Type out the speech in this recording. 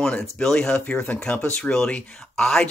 It's Billy Huff here with Encompass Realty. I